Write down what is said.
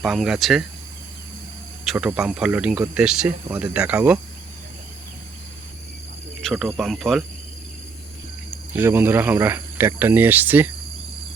পাম গাছে ছোট পাম ফল লোডিং করতে এসেছি, তোমাদের দেখাবো ছোট পাম ফল। এই যে বন্ধুরা, আমরা ট্র্যাক্টর নিয়ে এসেছি।